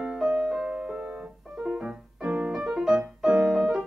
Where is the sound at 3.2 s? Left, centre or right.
Centre.